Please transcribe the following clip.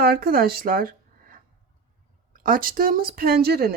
Arkadaşlar, açtığımız pencerenin